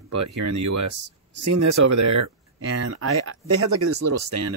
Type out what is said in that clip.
but here in the US. Seen this over there, and they had like this little stand.